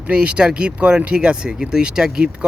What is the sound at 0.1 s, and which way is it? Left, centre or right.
Speech, right.